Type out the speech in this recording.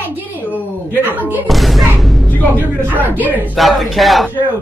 Get in. Get in. I'm gonna give you the strap. She gonna give you the strap. Get in. Stop the cap. Chill.